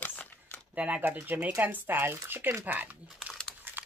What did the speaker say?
Then I got the Jamaican style chicken patty.